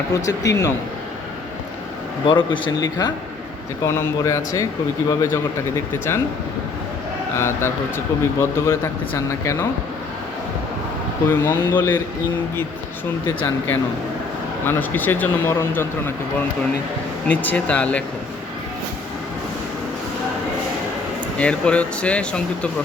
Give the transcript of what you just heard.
তারপর হচ্ছে 3 নং বড় কোয়েশ্চেন লেখা, যে ক নম্বরে আছে কবি কীভাবে জগৎটাকে দেখতে চান, তারপর হচ্ছে কবি বদ্ধ করে থাকতে চান না কেন, কবি মঙ্গলের ইঙ্গিত শুনতে চান কেন, মানুষ কিসের জন্য মরণ যন্ত্রণাকে বরণ করে নিচ্ছে তা লেখো। এরপরে হচ্ছে সংক্ষিপ্ত।